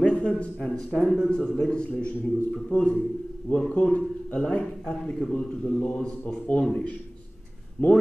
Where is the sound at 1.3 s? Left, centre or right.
Centre.